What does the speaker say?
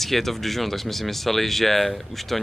Je to v Dijonu, tak jsme si mysleli, že už to